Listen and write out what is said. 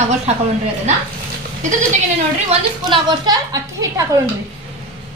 ಆಗೋಷ್ಟು ಹಾಕೊಳ್ಳೋಣ್ರಿ ಅದನ್ನ. ಇದ್ರ ಜೊತೆಗೆ ನೋಡ್ರಿ, 1 ಸ್ಪೂನ್ ಆಗೋಷ್ಟು ಅಕ್ಕಿ ಹಿಟ್ಟು ಹಾಕೊಳ್ಳೋಣ್ರಿ.